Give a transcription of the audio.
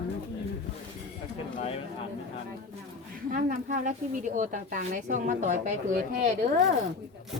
ถ้าขึ้นไลฟ์มันอ่านไม่ทัน ห้ามนำภาพและคลิปวิดีโอต่างๆ ในช่องมาต่อยไปเผยแพร่เด้อ